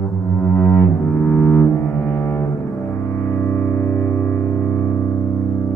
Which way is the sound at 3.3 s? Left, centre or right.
Left.